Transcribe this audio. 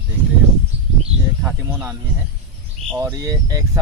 देख रहे हो, ये खातिमोन आम ही है और ये एक।